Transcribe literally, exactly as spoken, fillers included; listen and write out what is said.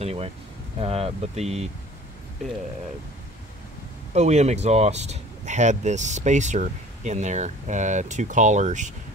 Anyway, uh, but the uh, O E M exhaust had this spacer in there, uh, two collars.